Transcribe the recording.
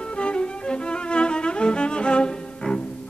(no speech)